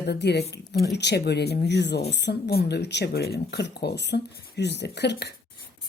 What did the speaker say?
Da direkt bunu 3'e bölelim, 100 olsun. Bunu da 3'e bölelim, 40 olsun. %40.